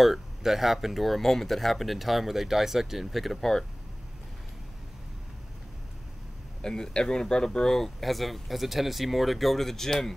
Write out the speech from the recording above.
That happened, or a moment that happened in time where they dissect it and pick it apart. And everyone in Brattleboro has a tendency more to go to the gym.